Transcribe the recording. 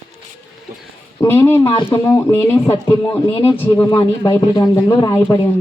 నేనే మార్గము, నేనే సత్యము, నేనే జీవము అని బైబిల్ గ్రంథంలో రాయబడి ఉంది.